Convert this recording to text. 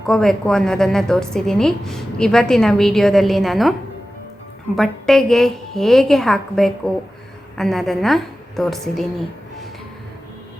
ಹಾಕೋಬೇಕು ಅನ್ನೋದನ್ನು ತೋರಿಸಿದ್ದೀನಿ. ಇವತ್ತಿನ ವಿಡಿಯೋದಲ್ಲಿ ನಾನು ಬಟ್ಟೆಗೆ ಹೇಗೆ ಹಾಕಬೇಕು ಅನ್ನೋದನ್ನು ತೋರಿಸಿದ್ದೀನಿ.